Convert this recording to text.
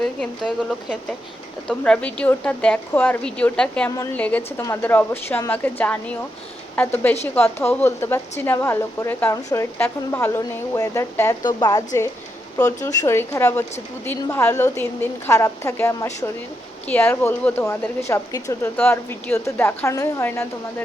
কিন্তু এগুলো খেতে। তো তোমরা ভিডিওটা দেখো, আর ভিডিওটা কেমন লেগেছে তোমাদের অবশ্যই আমাকে জানিও। এত বেশি কথাও বলতে পারছি না ভালো করে, কারণ শরীরটা এখন ভালো নেই, ওয়েদারটা এত বাজে, প্রচুর শরীর খারাপ হচ্ছে। দুদিন ভালো, 3 দিন খারাপ থাকে আমার শরীর। কি আর বলবো তোমাদেরকে, সব কিছু তো আর ভিডিওতে দেখানোই হয় না তোমাদের।